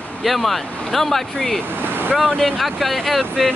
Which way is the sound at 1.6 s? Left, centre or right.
Right.